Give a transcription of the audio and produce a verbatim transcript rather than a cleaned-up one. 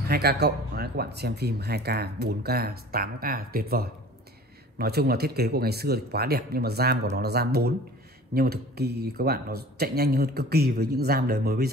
hai K cộng. Đấy, các bạn xem phim hai K, bốn K, tám K tuyệt vời. Nói chung là thiết kế của ngày xưa thì quá đẹp, nhưng mà RAM của nó là RAM bốn, nhưng mà thực kỳ các bạn, nó chạy nhanh hơn cực kỳ với những RAM đời mới bây giờ.